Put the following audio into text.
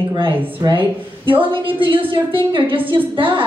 Rice, right? You only need to use your finger, just use that.